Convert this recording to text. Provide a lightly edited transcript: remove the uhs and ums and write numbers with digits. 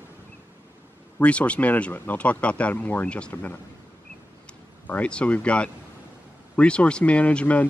Resource management, and I'll talk about that more in just a minute. All right, so we've got resource management.